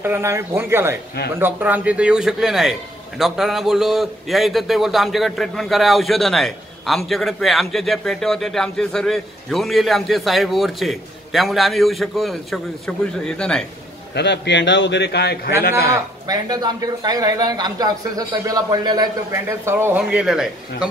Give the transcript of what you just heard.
डॉक्टरांना आम्ही फोन केलाय, पण डॉक्टर आमच्या इथे येऊ शकले नाही. डॉक्टरांना बोललो या इथं, ते बोलतो आमच्याकडे ट्रीटमेंट करायला औषधं नाही. आमच्याकडे आमच्या ज्या पेट्या होत्या ते आमचे सर्व घेऊन गेले आमचे साहेब वरचे, त्यामुळे आम्ही येऊ शकू येत नाही. दादा, पेंडा वगैरे काय खायला काय? पेंड्यात आमच्याकडे काही राहिला नाही. आमच्या अक्षरशः तबेला पडलेला आहे, तो पेंड्यात सर्व होऊन गेलेला आहे.